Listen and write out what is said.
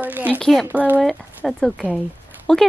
You can't blow it? That's okay. We'll get